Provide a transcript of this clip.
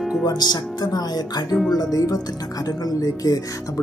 ക്കുവാൻ ശക്തനായ കഴിവുള്ള ദൈവത്തിന്റെ കരങ്ങളിലേക്ക് നമ്മുടെ.